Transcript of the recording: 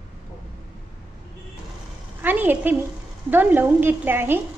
आणि येथे मी 2 लवंग घेतले आहे.